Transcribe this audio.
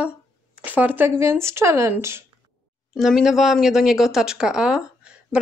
W czwartek więc challenge. Nominowała mnie do niego Taczka A.